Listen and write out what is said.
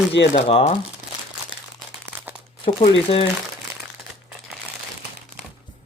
지에다가 초콜릿을.